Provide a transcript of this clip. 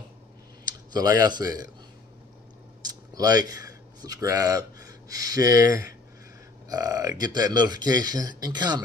So like I said, like, subscribe, share, get that notification, and comment.